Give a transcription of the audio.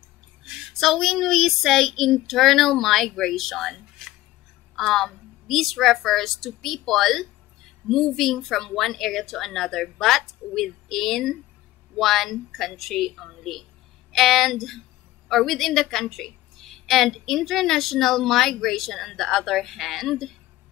So when we say internal migration, this refers to people moving from one area to another, but within one country only, and or within the country. And international migration, on the other hand,